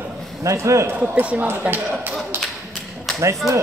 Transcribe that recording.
ナイス。取ってしまった。ナイス。